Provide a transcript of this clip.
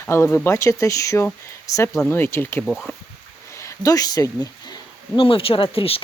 Але ви бачите, що все планує тільки Бог. Дощ сьогодні. Ну, ми вчора трішки.